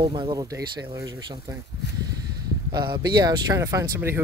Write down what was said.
My little daysailers or something. But yeah, I was trying to find somebody who